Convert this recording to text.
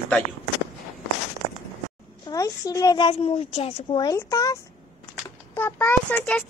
Tallo. Ay, sí le das muchas vueltas. Papá, eso ya.